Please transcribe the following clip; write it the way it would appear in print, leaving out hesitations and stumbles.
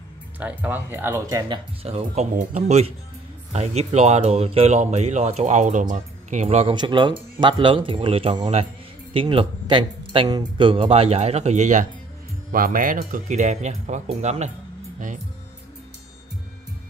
Đấy, các bác thì alo cho em nha, sở hữu con 150. Đấy, ghép loa đồ chơi loa Mỹ, loa châu Âu rồi mà cái dòng loa công suất lớn, bass lớn thì các bác lựa chọn con này. Tiếng lực tăng cường ở ba giải rất là dễ dàng và mé nó cực kỳ đẹp nha, các bác cùng ngắm này. Đấy.